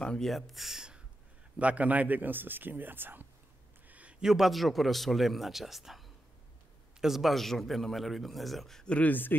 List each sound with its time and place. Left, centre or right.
0.0 s speech: centre
0.3 s a man's voice: centre
0.7 s a sound: centre
1.6 s a man's voice: right
3.9 s a sound: right
4.2 s a man's voice: centre
8.8 s speech: left
9.1 s speech: left